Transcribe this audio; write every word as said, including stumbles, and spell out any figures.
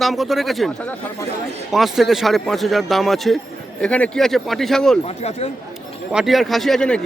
দাম কত রেখেছেন? পাঁচ থেকে সাড়ে পাঁচ হাজার দাম আছে। এখানে কি আছে? পাটি ছাগল, পাটি আর খাসি আছে নাকি?